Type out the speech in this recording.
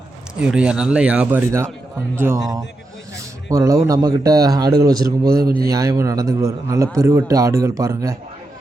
இவர் நல்ல வியாபாரி தான். கொஞ்சம் ஓரளவு நம்மக்கிட்ட ஆடுகள் வச்சுருக்கும் போது கொஞ்சம் நியாயமாக நடந்துக்கிடுவார். நல்ல பெருவெட்டு ஆடுகள் பாருங்கள்.